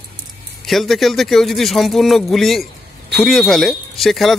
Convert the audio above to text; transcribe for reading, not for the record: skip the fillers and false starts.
খেলতে খেলতে কেউ যদি সম্পূর্ণ গুলি ফুরিয়ে ফেলে, সে খেলা।